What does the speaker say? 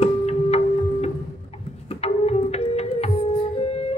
(no speech)